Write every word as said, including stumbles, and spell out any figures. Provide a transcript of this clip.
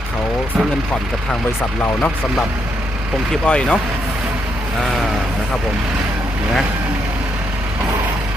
เขาซื้อเงินผ่อนกับทางบริษัทเราเนาะสำหรับ พงคีบอ้อยเนาะ อ่านะครับผม นี่นะ